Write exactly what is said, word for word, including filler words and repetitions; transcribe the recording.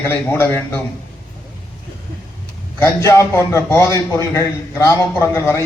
மூட வேண்டும். கஞ்சா போன்ற போதைப் பொருள்கள் கிராமப்புறங்கள் வரை.